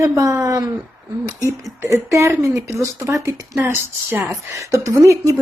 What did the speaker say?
Треба і терміни підлаштувати під наш час. Тобто вони як ніби.